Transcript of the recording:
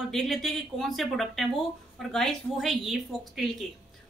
और देख लेते हैं कि कौन से प्रोडक्ट हैं वो। और गाइस वो है ये फॉक्सटेल के।